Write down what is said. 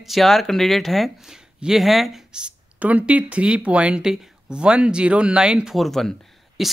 4 candidate हैं, ये हैं 23.10941।